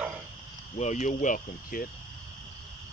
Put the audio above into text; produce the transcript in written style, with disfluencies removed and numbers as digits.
Well, you're welcome, kid.